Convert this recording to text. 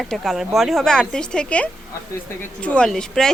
একটা colour, body হবে 38 থেকে 38 থেকে 44। প্রাইস।